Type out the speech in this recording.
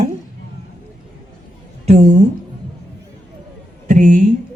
2, 3.